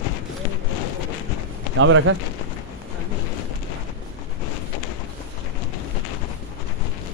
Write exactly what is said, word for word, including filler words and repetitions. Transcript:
कहाँ पे रखा है?